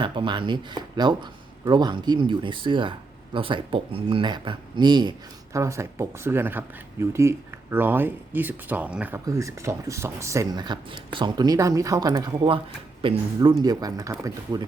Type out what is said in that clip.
ประมาณนี้ แล้วระหว่างที่มันอยู่ในเสื้อ เราใส่ปกแหนบนะนี่ถ้าเราใส่ปกเสื้อนะครับ อยู่ที่ 122 นะครับ ก็คือ 12.2 เซนนะครับสองตัวนี้ด้านนี้เท่ากันนะครับ เพราะว่าเป็นรุ่นเดียวกันนะครับ เป็นตระกูล